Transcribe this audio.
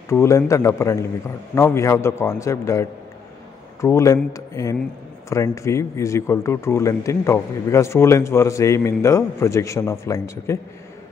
True length and apparent length we got. Now we have the concept that true length in front view is equal to true length in top view, because true lengths were same in the projection of lines. Okay.